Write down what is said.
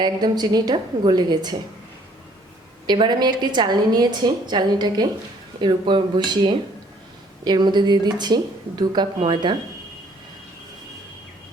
একদম চিনিটা গলে গেছে। এবার আমি একটি চালনি নিয়েছি, চালনিটাকে এর উপর বসিয়ে এর মধ্যে দিয়ে দিচ্ছি 2 কাপ ময়দা।